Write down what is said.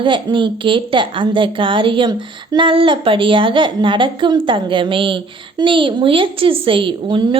நீ கேட்ட அந்த காரியம் நல்லபடியாக நடக்கும் தங்கமே. நீ முயற்சி செய்.